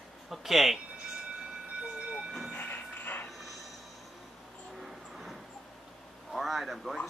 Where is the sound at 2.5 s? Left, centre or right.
Left.